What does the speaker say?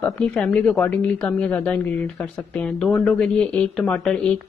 अपनी फैमिली के अकॉर्डिंगली कम या ज़्यादा इंग्रेडिएंट्स कर सकते हैं। 2 अंडों के लिए 1 टमाटर, 1